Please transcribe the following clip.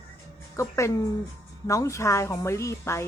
ก็เป็นน้องชายของมอลลี่ไป